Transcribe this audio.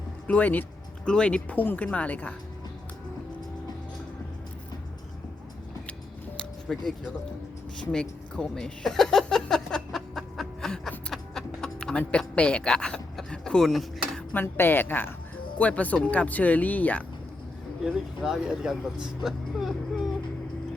กล้วยนี้พุ่งขึ้นมาเลยค่ะ Schmeckt eklig, oder? Schmeckt komisch. มันแปลกๆอ่ะ คุณ มันแปลกอ่ะ กล้วยผสมกับเชอร์รี่อ่ะ Ehrliche Frage, ehrliche Antwort.